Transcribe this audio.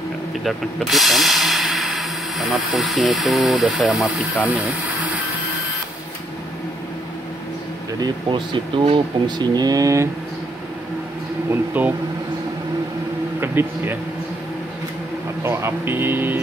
Ya, tidak akan kedip kan, karena pulsnya itu udah saya matikan ya. Jadi pulse itu fungsinya untuk kedip ya, atau api.